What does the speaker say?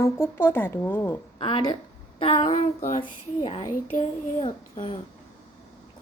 꽃보다도 아름다운 것이 아이들이었어요.